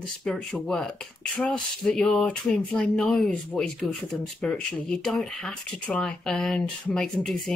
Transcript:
The spiritual work. Trust that your twin flame knows what is good for them spiritually. You don't have to try and make them do things.